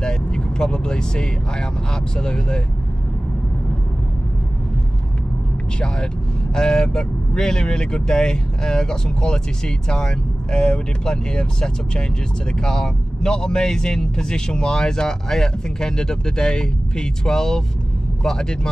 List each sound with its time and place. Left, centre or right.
0.0 s speech: centre
6.5 s speech: centre